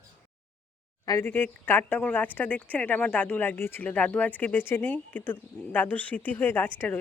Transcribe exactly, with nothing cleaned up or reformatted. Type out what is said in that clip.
আর এদিকে কাঠটগর গাছটা দেখছেন, এটা আমার দাদু লাগিয়েছিল। দাদু আজকে বেঁচে নেই, কিন্তু দাদুর স্মৃতি হয়ে গাছটা রয়েছে।